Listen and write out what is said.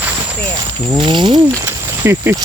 แซ่บ โอ้ย